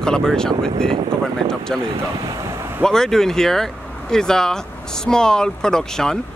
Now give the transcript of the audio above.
Collaboration with the government of Jamaica. What we're doing here is a small production.